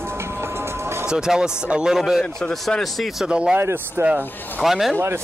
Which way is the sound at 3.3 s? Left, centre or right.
Centre.